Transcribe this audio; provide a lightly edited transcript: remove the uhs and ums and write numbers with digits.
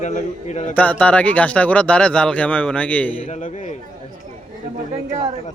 তারা কি গাছটা করে দাঁড়ে জাল খেমাইব নাকি? এটা লগে।